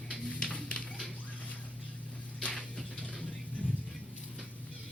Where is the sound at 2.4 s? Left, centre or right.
Left.